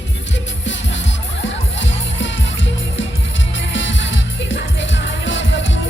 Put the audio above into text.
ที่ขาดใจตายย้อนกับผู้